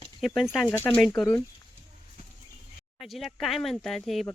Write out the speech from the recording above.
हे पण सांगा कमेंट करून. भाजीला काय म्हणतात हे बघ.